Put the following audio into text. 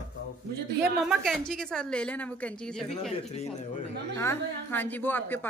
मुझे तो ये मम्मा कैंची के साथ ले लेना, वो कैंची के साथ। बेहतरीन है। हाँ हाँ जी, वो आपके पास।